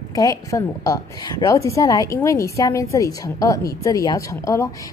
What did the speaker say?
OK，分母二，然后接下来，因为你下面这里乘二，你这里也要乘二咯。